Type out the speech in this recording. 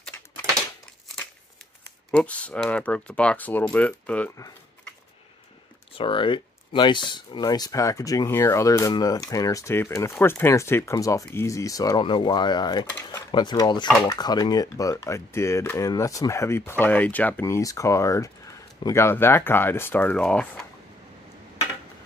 Whoops, and I broke the box a little bit, but it's alright. Nice, nice packaging here, other than the painter's tape. And of course, painter's tape comes off easy, so I don't know why I went through all the trouble cutting it, but I did. And that's some heavy play Japanese card. We got that guy to start it off.